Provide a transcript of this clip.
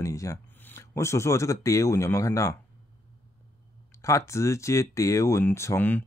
理一下，我所说的这个蝶纹有没有看到？它直接蝶纹从。